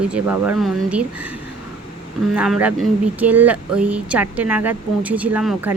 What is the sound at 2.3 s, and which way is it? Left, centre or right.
Speech, centre.